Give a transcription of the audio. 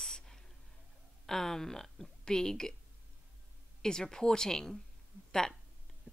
Big is reporting that.